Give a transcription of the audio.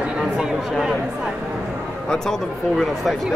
I told them before we went on stage.